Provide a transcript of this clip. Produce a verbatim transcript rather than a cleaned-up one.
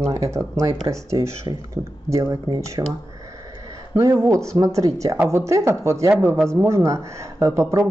Этот наипростейший, тут делать нечего. Ну и вот, смотрите, а вот этот вот я бы, возможно, попробовала.